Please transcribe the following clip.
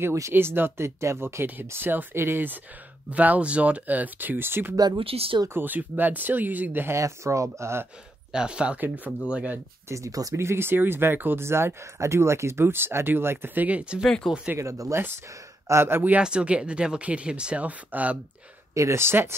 Which is not the Devil Kid himself, it is Val-Zod Earth 2 Superman, which is still a cool Superman, still using the hair from Falcon from the LEGO Disney Plus minifigure series. Very cool design. I do like his boots. I do like the figure. It's a very cool figure nonetheless. And we are still getting the Devil Kid himself in a set.